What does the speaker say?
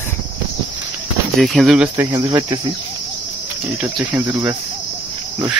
যে খেজুর গাছ থেকে খেজুর পাইতেছি, এটা হচ্ছে খেজুর গাছ।